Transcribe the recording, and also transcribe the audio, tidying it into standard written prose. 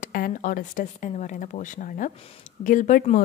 And ഒറസ്റ്റസ് എന്ന് പറയുന്ന പോർഷനാണ്. ഗിൽബർട്ട്.